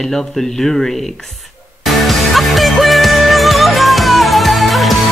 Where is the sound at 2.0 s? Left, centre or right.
Centre.